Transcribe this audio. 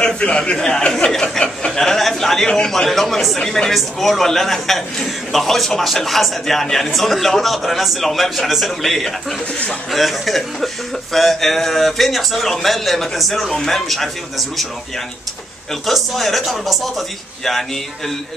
قافل عليهم. يعني أنا قافل عليهم ولا اللي هم مستنيين مني missed call ولا أنا بحوشهم عشان الحسد؟ يعني تظن لو أنا أقدر انزل العمال مش هنزلهم ليه يعني؟ ففين يا حسام العمال؟ ما تنزلوا العمال، مش عارف إيه، ما تنزلوش العمال. يعني القصة يا ريتها بالبساطة دي يعني.